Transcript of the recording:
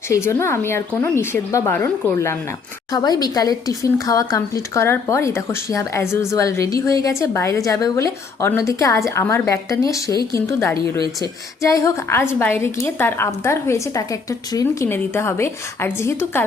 সেই জন্য আমি আর কোনো নিষেধ বা বারণ করলাম না। সবাই বিকালের টিফিন খাওয়া কমপ্লিট করার পর এই দেখো শিহাব as usual ready হয়ে গেছে বাইরে যাবে বলে। অন্যদিকে আজ আমার ব্যাগটা নিয়ে সেই কিন্তু দাঁড়িয়ে রয়েছে। যাই হোক, আজ বাইরে গিয়ে তার আবদার হয়েছে তাকে একটা ট্রেন কিনে দিতে হবে। আর যেহেতু কাল